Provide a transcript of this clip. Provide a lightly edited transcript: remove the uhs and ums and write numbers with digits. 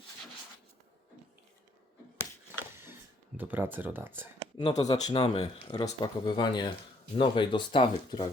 Do pracy, rodacy. No to zaczynamy rozpakowywanie nowej dostawy, która